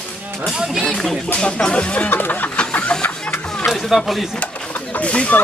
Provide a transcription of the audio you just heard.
Disita polisi. Disita.